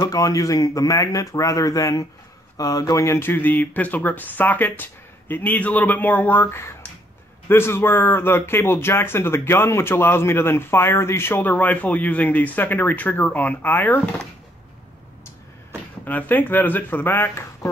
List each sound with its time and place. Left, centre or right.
0.0 s speech: left
3.2 s speech: left
16.1 s speech: left